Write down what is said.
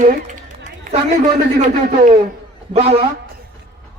चांगली गोलंदाजी करतोय तो बावा.